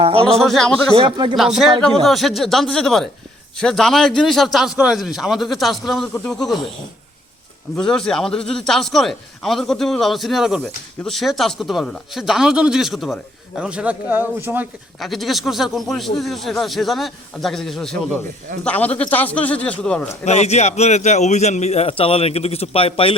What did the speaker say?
কলটা সরাসরি আমাদের কাছে সে আপনাকে বলতে পারে না, সে এটা কিনা? বলতে পারে, সে জানতে যেতে পারে। সে জানা এক জিনিস আর চার্জ করা এক জিনিস। আমাদেরকে চার্জ করে আমাদের কর্তৃপক্ষ করবে, আমি বুঝতে পারছি। আমাদেরকে যদি চার্জ করে আমাদের কর্তৃপক্ষ, আমাদের সিনিয়ররা করবে, কিন্তু সে চার্জ করতে পারবে না। সে জানার জন্য জিজ্ঞেস করতে পারে। এখন সেটা ওই সময় কাকে জিজ্ঞেস করছে আর কোন পরিস্থিতি জিজ্ঞেস করছে, সেটা সে জানে, আর যাকে জিজ্ঞেস করছে সে বলতে পারবে। কিন্তু আমাদেরকে চার্জ করে সে জিজ্ঞেস করতে পারবে না। না, এই যে আপনারা এটা অভিযান চালালেন, কিন্তু কিছু পাইলেন?